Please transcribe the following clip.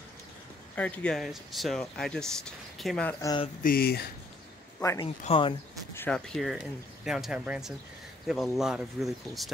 Alright, you guys, so I just came out of the Lightning Pawn shop here in downtown Branson. They have a lot of really cool stuff.